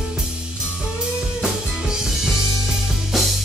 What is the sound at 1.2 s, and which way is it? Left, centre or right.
Drum kit, centre.